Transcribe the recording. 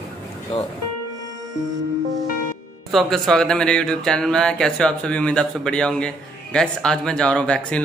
तो आपका स्वागत है मेरे YouTube channel में। कैसे हो आप सभी? उम्मीद आप सब बढ़िया होंगे। गाइस आज मैं जा रहा हूँ वैक्सीन।